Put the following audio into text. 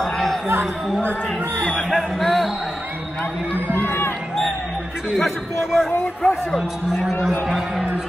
544 and 545 will now be completed on mat number 2. Pressure forward. Forward pressure. Once more, those bout numbers.